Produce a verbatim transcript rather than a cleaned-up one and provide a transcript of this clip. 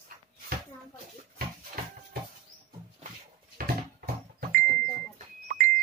น้ำก่อนดิ